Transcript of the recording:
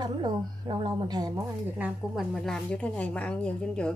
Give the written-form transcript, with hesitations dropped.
Lắm luôn. Lâu lâu mình thèm món ăn Việt Nam của mình làm như thế này mà ăn nhiều dinh dưỡng.